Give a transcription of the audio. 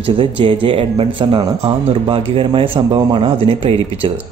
J Edmondson ആണ്. ആ നിർഭാഗ്യകരമായ സംഭവമാണ് അതിനെ പ്രേരിപ്പിച്ചത്.